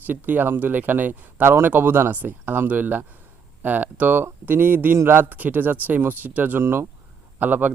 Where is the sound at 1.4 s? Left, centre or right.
Right.